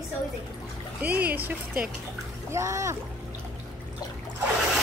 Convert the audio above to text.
يسوي زي كذا. إيه شفتك يا.